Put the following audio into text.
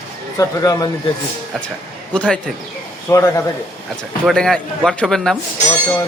চট্টগ্রামে নিতেছি। আচ্ছা, কোথায় থেকে? চুয়াডাঙ্গা থেকে। আচ্ছা, চুয়াডাঙ্গা ওয়ার্কশপের নাম? ওয়ার্কশপের।